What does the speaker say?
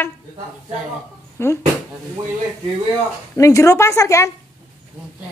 Milih dhewe kok. Ning jero pasar kan?